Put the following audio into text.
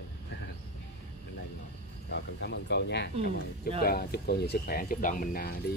Bên đây ngồi. Rồi con cảm ơn cô nha. Cảm ơn. Chúc cô nhiều sức khỏe, chúc đoàn mình đi.